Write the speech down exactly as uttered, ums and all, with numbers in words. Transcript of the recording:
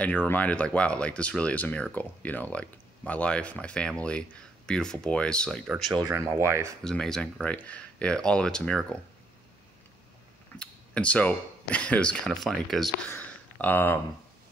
And you're reminded like, wow, like this really is a miracle, you know, like my life, my family, beautiful boys, like our children, my wife is amazing, right? Yeah, all of it's a miracle. And so it was kind of funny 'cause, um,